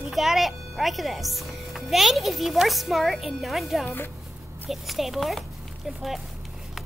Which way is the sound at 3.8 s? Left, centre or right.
Left.